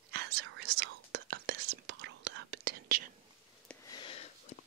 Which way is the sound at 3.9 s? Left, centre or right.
Left.